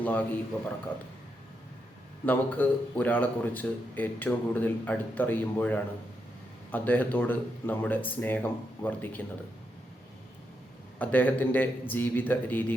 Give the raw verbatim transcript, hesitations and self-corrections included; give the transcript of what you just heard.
അള്ളാഹി വബർക്കാത്തു. നമുക്ക് ഒരാളെക്കുറിച്ച് ഏറ്റവും കൂടുതൽ അടുത്തറിയുമ്പോഴാണ് അദ്ദേഹത്തോട് നമ്മുടെ സ്നേഹം വർദ്ധിക്കുന്നത്. അദ്ദേഹത്തിന്റെ ജീവിത രീതി.